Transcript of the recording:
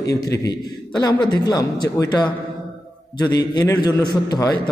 U3V। তাহলে আমরা দেখলাম যে ওইটা যদি এনের জন্য সত্য হয়।